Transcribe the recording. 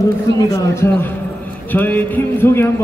좋습니다. 자, 저희 팀 소개 한번.